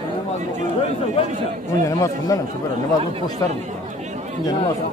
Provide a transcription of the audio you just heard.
اونجا نماز خوندن نمیشه برو، نماز اون پشت سر بکنه. اینجا نماز.